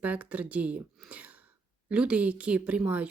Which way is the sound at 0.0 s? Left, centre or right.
Centre.